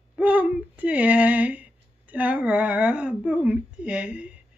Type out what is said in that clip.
Boom tie, tarara boom tie.